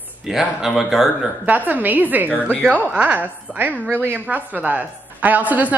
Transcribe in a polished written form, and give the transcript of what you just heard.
Yeah, I'm a gardener. That's amazing. Look at us. I'm really impressed with us. I also just